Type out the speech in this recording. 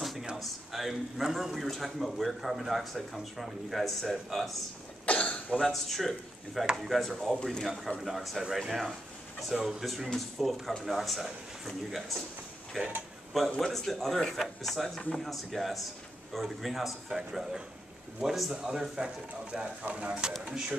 Something else. I remember we were talking about where carbon dioxide comes from, and you guys said us. Well, that's true. In fact, you guys are all breathing out carbon dioxide right now. So this room is full of carbon dioxide from you guys. Okay? But what is the other effect, besides the greenhouse gas, or the greenhouse effect rather, what is the other effect of that carbon dioxide? I'm going to show